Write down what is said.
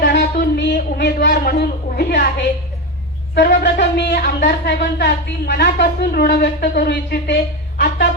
गणातून मी उमेदवार म्हणून उभी आहे. सर्वप्रथम मी आमदार साहेबांचा अगदी मनापासून ऋण व्यक्त करू इच्छिते. आता.